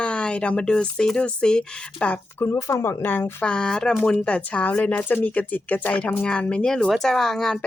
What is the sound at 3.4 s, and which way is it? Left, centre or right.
Speech, centre.